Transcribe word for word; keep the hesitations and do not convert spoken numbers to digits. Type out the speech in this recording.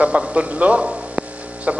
Sa pagtudlo, sa.